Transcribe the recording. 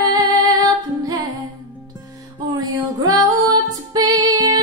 Helping hand, or he'll grow up to be.